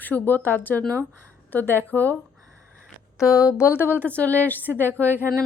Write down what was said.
শুভ তার জন্য। তো দেখো, তো বলতে বলতে চলে এসেছি। দেখো এখানে।